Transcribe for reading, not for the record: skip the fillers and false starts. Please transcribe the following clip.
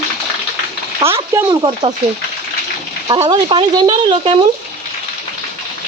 হাত কেমন করতেছে, আর আমার পানি জমা রইলো কেমন।